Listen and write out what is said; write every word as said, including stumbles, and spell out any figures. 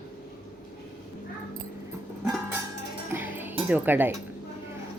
ఇది ఒక కడాయి.